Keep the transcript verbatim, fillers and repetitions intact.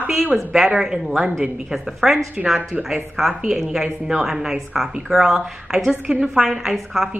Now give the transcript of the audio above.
Coffee was better in London because the French do not do iced coffee, and you guys know I'm an iced coffee girl. I just couldn't find iced coffee.